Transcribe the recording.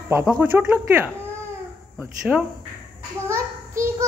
पापा को चोट लग गया? अच्छा। बहुत।